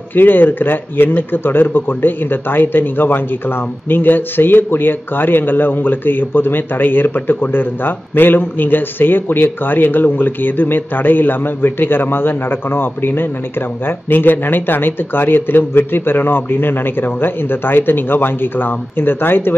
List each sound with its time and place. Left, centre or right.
0.1 s speech: left